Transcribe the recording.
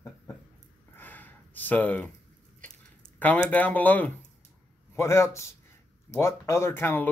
So, comment down below. What else? What other kind of